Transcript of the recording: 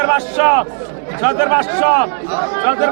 500, 6500, 6500।